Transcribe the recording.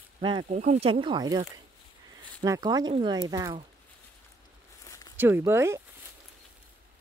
Và cũng không tránh khỏi được là có những người vào chửi bới.